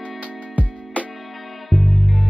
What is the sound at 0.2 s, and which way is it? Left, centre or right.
Music, right.